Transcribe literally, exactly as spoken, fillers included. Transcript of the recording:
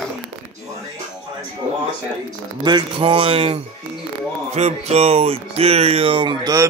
Bitcoin, crypto, Ethereum,